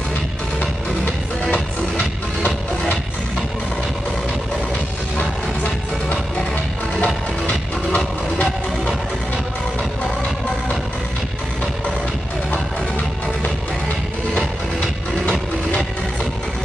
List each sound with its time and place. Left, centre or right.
7.0 s music: left
12.4 s music: left